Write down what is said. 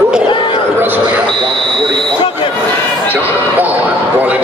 They're wrestling at 145. John Vaughn.